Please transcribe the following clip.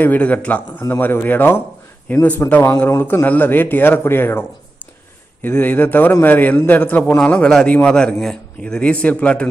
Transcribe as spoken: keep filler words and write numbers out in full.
வீடு கட்டலாம். அந்த மாதிரி ஒரு இடம். இன்வெஸ்ட்மெண்ட்டாக வாங்குறவங்களுக்கு நல்ல ரேட் ஏறக்கூடிய இடம் இது. இதை தவிர வேறு எந்த இடத்துல போனாலும் விலை அதிகமாக தான் இருக்குங்க. இது ரீசேல் பிளாட்டு.